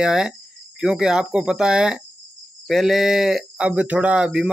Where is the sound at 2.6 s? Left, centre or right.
Centre.